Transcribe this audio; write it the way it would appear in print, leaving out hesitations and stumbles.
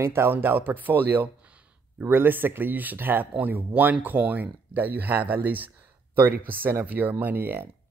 $20,000 portfolio, realistically, you should have only one coin that you have at least 30% of your money in.